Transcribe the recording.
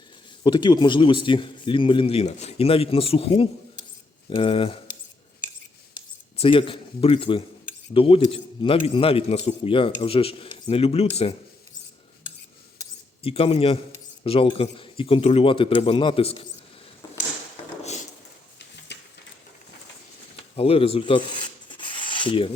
Отакі от можливості Лін-Мелінліна. І навіть на суху, це як бритви доводять, навіть на суху. Я вже ж не люблю це. І каменя жалко, і контролювати треба натиск. Але результат є.